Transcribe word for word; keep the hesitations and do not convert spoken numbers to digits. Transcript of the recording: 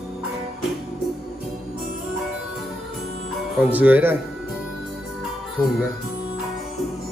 Còn dưới đây, thùng đây.